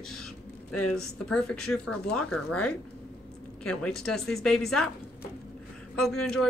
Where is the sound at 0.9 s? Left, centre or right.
Centre.